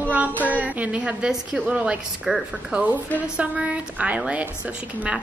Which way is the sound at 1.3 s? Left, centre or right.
Centre.